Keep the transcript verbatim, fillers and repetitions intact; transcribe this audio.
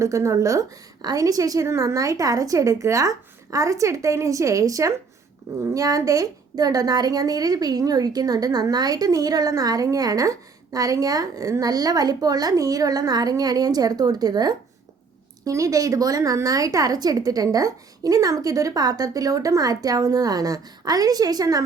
കൊടുക്കുന്നുള്ളൂ. അതിനുശേഷം ഇത് നന്നായിട്ട് അരച്ചെടുക്കുക. അരച്ചെടുത്തതിന് ശേഷം ഞാൻ ദേ ഇത് കണ്ടോ, നാരങ്ങാ നീര് പിഴിഞ്ഞൊഴിക്കുന്നുണ്ട്. നന്നായിട്ട് നീരുള്ള നാരങ്ങയാണ്. നാരങ്ങ നല്ല വലിപ്പമുള്ള നീരുള്ള നാരങ്ങയാണ് ഞാൻ ചേർത്ത് കൊടുത്തത്. ഇനി ഇതേ ഇതുപോലെ നന്നായിട്ട് അരച്ചെടുത്തിട്ടുണ്ട്. ഇനി നമുക്കിതൊരു പാത്രത്തിലോട്ട് മാറ്റാവുന്നതാണ്. അതിനുശേഷം.